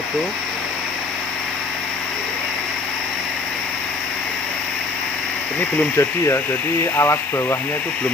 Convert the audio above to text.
Itu. Ini belum jadi ya, jadi alas bawahnya itu belum.